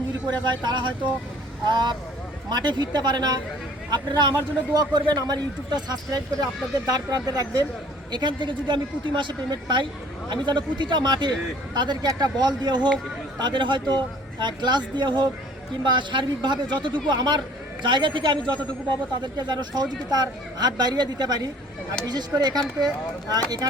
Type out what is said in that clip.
Injury করে যায়, তারা হয়তো মাঠে ফিরতে পারে না। আপনারা আমার জন্য দোয়া করবেন, আমার ইউটিউবটা সাবস্ক্রাইব করে আপনাদের দ্বার প্রান্তে রাখবেন। এখান থেকে যদি আমি প্রতি মাসে পেমেন্ট পাই, আমি যেন প্রতিটা মাঠে তাদেরকে একটা বল দিয়ে হোক, তাদের হয়তো গ্লাস দিয়ে হোক, কিংবা সার্বিকভাবে যতটুকু আমার জায়গা থেকে আমি যতটুকু পাবো তাদেরকে যেন সহযোগিতার হাত বাড়িয়ে দিতে পারি। আর বিশেষ করে এখানে।